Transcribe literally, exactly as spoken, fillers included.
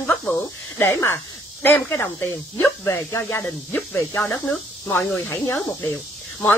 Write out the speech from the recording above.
Vất vưởng để mà đem cái đồng tiền giúp về cho gia đình, giúp về cho đất nước. Mọi người hãy nhớ một điều. Mọi